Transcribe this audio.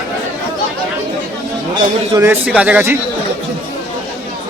মোটামুটি চলে এসেছি কাছাকাছি।